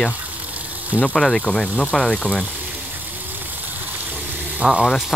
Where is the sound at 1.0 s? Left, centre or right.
Centre.